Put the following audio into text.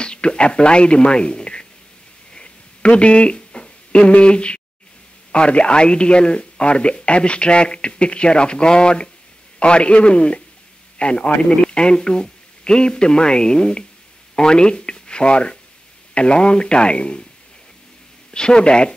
To apply the mind to the image or the ideal or the abstract picture of God or even an ordinary, and to keep the mind on it for a long time so that.